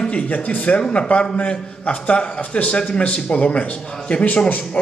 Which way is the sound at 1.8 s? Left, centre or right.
Left.